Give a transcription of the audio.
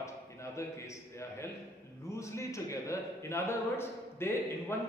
In other case they are held loosely together. In other words, they in one